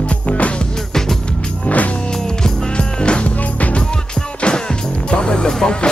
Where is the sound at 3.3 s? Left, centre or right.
Left.